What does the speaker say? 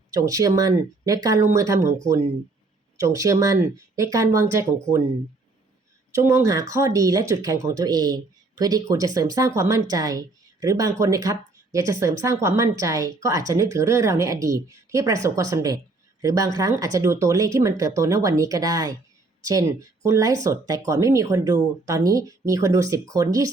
จงเชื่อมั่นในการลงมือทำของคุณ จงเชื่อมั่นในการวางใจของคุณ จงมองหาข้อดีและจุดแข็งของตัวเอง เพื่อที่คุณจะเสริมสร้างความมั่นใจ หรือบางคนนะครับ อยากจะเสริมสร้างความมั่นใจ ก็อาจจะนึกถึงเรื่องราวในอดีตที่ประสบความสำเร็จ หรือบางครั้งอาจจะดูตัวเลขที่มันเติบโตณวันนี้ก็ได้ เช่น คุณไลฟ์สดแต่ก่อนไม่มีคนดู ตอนนี้มีคนดู 10 คน